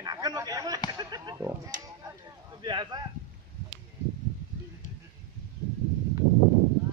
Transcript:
Tuh. Biasa.